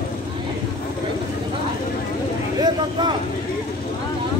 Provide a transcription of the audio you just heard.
ए काका।